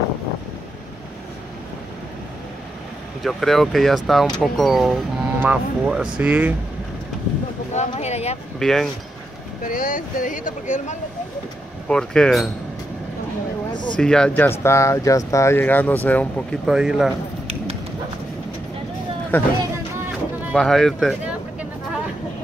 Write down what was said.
Yo creo que ya está un poco más fuerte. Sí. Vamos a ir allá. Bien. Pero yo de lejito porque yo el mar lo tengo. ¿Por qué? Sí, ya está llegándose un poquito ahí la... Vas a irte.